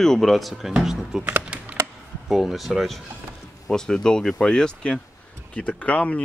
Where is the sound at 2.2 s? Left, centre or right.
Centre.